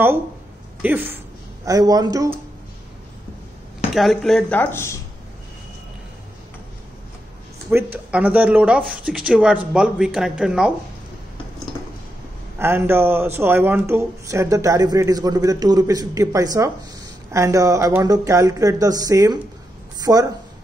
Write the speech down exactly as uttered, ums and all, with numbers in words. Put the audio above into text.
Now if I want to calculate that with another load of sixty watts bulb we connected now, and uh, so I want to set the tariff rate is going to be the two rupees fifty paisa, and uh, I want to calculate the same for.